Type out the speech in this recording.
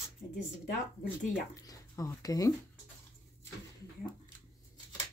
هذه الزبدة بلديه. OK.